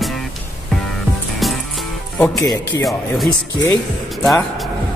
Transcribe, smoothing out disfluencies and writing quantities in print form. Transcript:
Ok, aqui ó, eu risquei, tá?